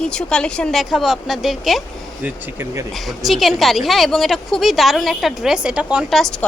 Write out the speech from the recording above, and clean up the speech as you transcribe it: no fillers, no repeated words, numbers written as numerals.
কিছু কালেকশন দেখাবো আপনাদেরকে। চিকেন কারি, হ্যাঁ, এবং এটা খুবই দারুণ একটা ড্রেস, এটা কন্ট্রাস্ট।